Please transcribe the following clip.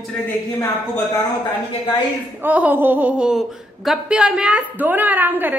देखिए मैं आपको बता रहा हूँ तानी के गाइस। ओहो हो, गप्पी और मैं आज दोनों आराम कर रहे।